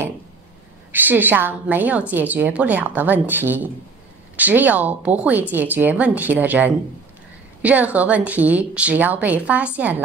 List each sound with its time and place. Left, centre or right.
0.9 s a woman's voice: centre